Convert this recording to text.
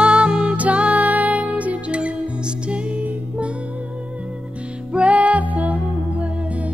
Sometimes you just take my breath away.